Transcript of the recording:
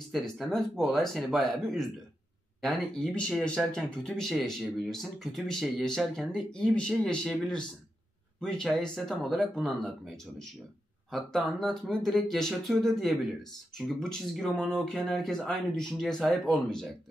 İster istemez bu olay seni bayağı bir üzdü. Yani iyi bir şey yaşarken kötü bir şey yaşayabilirsin. Kötü bir şey yaşarken de iyi bir şey yaşayabilirsin. Bu hikaye size tam olarak bunu anlatmaya çalışıyor. Hatta anlatmıyor, direkt yaşatıyor da diyebiliriz. Çünkü bu çizgi romanı okuyan herkes aynı düşünceye sahip olmayacaktır.